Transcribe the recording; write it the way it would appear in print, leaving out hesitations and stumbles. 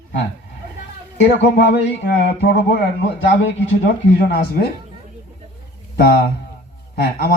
হ্যাঁ, এরকম ভাবেই যাবে কিছুজন, কিছুজন আসবে। তা হ্যাঁ, আমার।